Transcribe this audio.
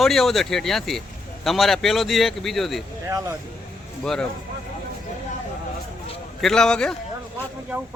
આવડિયા બધા ઠેઠ ત્યાંથી. તમારે આ પેલો દી છે કે બીજો દી? બરાબર. કેટલા વાગે?